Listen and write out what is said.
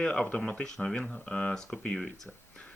Автоматично він скопіюється.